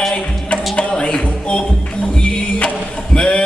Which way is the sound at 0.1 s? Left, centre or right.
Left.